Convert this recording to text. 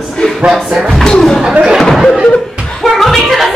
We're moving to the